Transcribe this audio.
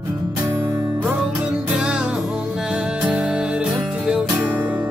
Rolling down that empty ocean road.